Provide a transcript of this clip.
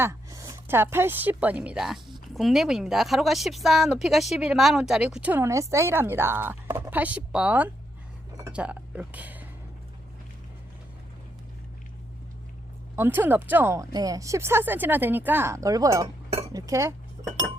자, 80번입니다. 국내분입니다. 가로가 14, 높이가 11, 만원짜리 9,000원에 세일합니다. 80번. 자, 이렇게. 엄청 넓죠? 네, 14cm나 되니까 넓어요. 이렇게.